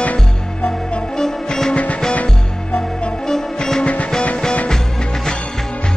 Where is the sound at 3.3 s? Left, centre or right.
Centre.